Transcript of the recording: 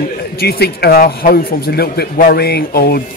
Do you think our home form's a little bit worrying, or